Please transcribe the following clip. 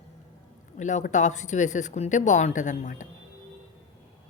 ఇలా ఒక top stitch వేసేసుకుంటే బాగుంటుంది అనమాట.